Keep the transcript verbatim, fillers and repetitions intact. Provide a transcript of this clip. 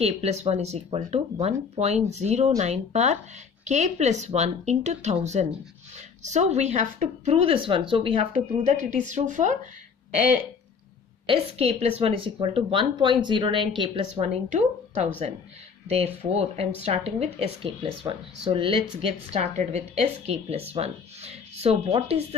K plus one is equal to one point zero nine power k plus one into thousand. So we have to prove this one. So we have to prove that it is true for S k plus one is equal to one point zero nine k plus one into thousand. Therefore, I am starting with S k plus one. So let's get started with S k plus one. So what is the